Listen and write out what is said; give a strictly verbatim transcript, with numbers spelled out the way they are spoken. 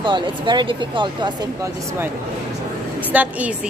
It's very difficult to assemble this one. It's not easy.